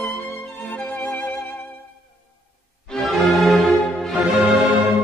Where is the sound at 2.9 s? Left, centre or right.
Centre.